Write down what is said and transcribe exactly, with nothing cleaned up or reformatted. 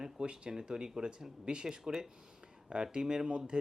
Question তৈরি করেছেন। বিশেষ করে টিমের মধ্যে।